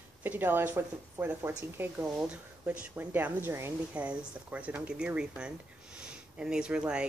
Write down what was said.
$50 for the 14K gold, which went down the drain because, of course, they don't give you a refund. And these were like